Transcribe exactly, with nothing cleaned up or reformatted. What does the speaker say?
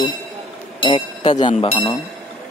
একটা যানবাহনও।